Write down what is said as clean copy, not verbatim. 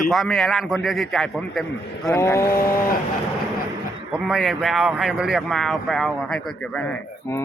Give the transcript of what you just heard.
ขอมีไอ้ร้านคนเดียวที่จ่ายผมเต็มเกินกัน ผมไม่ไปเอาให้ก็เรียกมาเอาไปเอาให้ก็เก็บไว้ให้